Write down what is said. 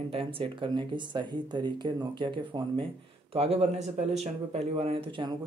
Time set करने के सही तरीके नोकिया के फ़ोन में। तो आगे बढ़ने से पहले चैनल पर पहली बार आए तो चैनल को